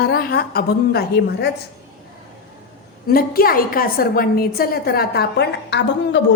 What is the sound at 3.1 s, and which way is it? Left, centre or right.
A woman's voice, left.